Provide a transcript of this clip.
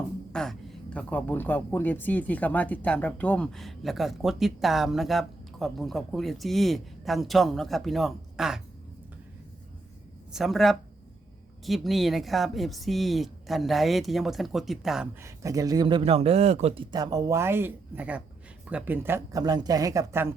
อ่ะก็ขอบบุญขอบคุณ FC ที่เข้ามาติดตามรับชม แล้วก็กดติดตามนะครับ ขอบบุญขอบคุณ FC ทางช่องนะครับพี่น้องอ่ะ สำหรับ คลิปนี้นะครับ FC ท่านใดที่ยังบ่ทันกดติดตาม ก็อย่าลืมเด้อพี่น้องเด้อกดติดตามเอาไว้นะครับ เพื่อเป็นกำลังใจให้กับทาง